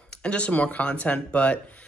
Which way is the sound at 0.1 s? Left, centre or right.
Centre.